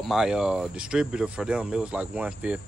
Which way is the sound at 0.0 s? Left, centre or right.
Centre.